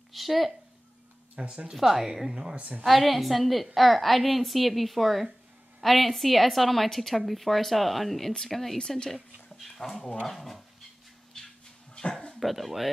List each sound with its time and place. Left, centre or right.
0.1 s a woman's voice: centre
1.3 s speech: right
1.8 s a woman's voice: centre
2.5 s a woman's voice: right
2.8 s a woman's voice: centre
8.7 s speech: centre
9.1 s a woman's voice: centre
11.4 s a sound: centre
12.4 s a woman's voice: centre